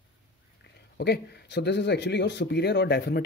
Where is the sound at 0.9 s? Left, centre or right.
Left.